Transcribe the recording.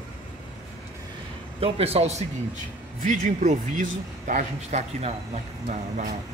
Então, pessoal, é o seguinte, vídeo improviso, tá? A gente tá aqui na